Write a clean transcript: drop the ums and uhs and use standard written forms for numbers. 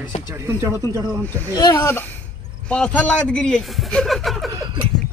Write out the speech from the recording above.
तुम चढ़ो, तुम चढ़ो, हम चढ़े। ए हाँ, पाथर लागत गिरी है।